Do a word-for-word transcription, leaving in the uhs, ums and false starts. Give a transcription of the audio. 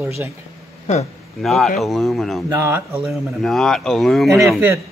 Zinc. Huh. Not Okay. aluminum. Not aluminum. Not aluminum. And if it